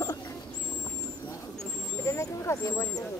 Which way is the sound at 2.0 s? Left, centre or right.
Left.